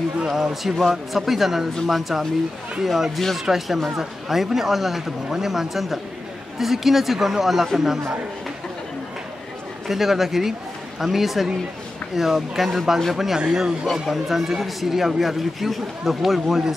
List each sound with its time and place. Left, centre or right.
0.3 s a man's voice: centre
9.8 s a man's voice: centre
13.4 s speech: centre
14.0 s a man's voice: centre